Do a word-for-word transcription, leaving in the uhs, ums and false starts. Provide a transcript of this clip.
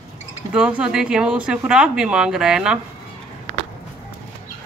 दोस्तों देखिए वो उससे खुराक भी मांग रहा है ना।